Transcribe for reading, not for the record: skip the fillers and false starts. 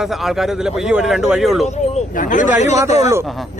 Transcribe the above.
ആൾക്കാർ ഇതിലിപ്പോ ഈ ഒരു രണ്ട് വഴിയേ ഉള്ളൂ, ഈ വഴി മാത്രമേ ഉള്ളൂ.